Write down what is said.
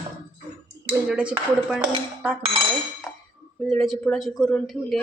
वेलदोड्याची पूड पण टाकणार आहे. वेलदोड्याची पूड अशी करून ठेवली.